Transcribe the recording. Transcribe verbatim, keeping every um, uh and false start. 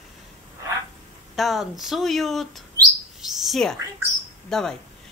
Танцуют все. Давай.